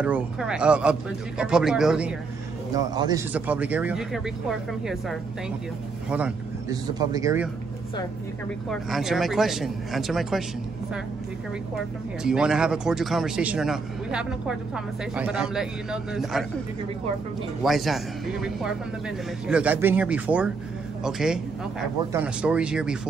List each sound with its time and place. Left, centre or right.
0.0 s a man's voice: centre
8.6 s a man's voice: centre
12.2 s a man's voice: centre
17.6 s a man's voice: centre